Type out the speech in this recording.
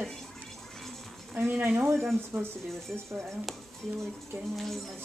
I mean, I know what I'm supposed to do with this, but I don't feel like getting out of my